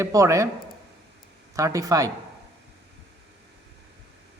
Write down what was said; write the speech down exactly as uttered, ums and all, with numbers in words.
এরপরে thirty five.